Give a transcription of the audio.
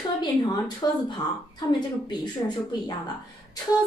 车变成车字旁，他们这个笔顺是不一样的。车。